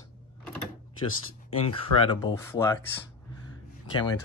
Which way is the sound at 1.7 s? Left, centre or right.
Centre.